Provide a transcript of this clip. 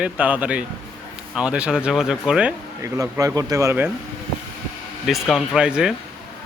তাড়াতাড়ি আমাদের সাথে যোগাযোগ করে এগুলো ক্রয় করতে পারবেন ডিসকাউন্ট প্রাইজে।